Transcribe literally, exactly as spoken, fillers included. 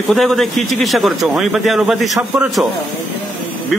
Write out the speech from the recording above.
কোথায় কোথায় কি চিকিৎসা করেছো? হোমিওপ্যাথি, অ্যালোপ্যাথি সব করেছো?